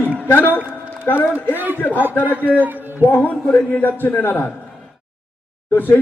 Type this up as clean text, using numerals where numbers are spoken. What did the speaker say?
কেন? কারণ এই যে ভাবধারাকে বহন করে নিয়ে যাচ্ছেন এনারা, তো সেই।